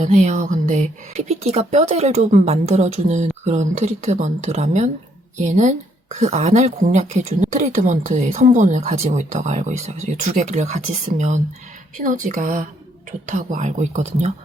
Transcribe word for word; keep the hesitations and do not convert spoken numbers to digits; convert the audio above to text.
해요. 근데 피피티가 뼈대를 좀 만들어주는 그런 트리트먼트라면 얘는 그 안을 공략해주는 트리트먼트의 성분을 가지고 있다고 알고 있어요. 그래서 이 두 개를 같이 쓰면 시너지가 좋다고 알고 있거든요.